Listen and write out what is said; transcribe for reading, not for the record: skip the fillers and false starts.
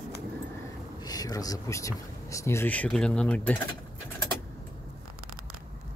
Еще раз запустим. Снизу еще глянуть, да?